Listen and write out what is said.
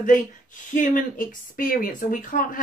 The human experience, and we can't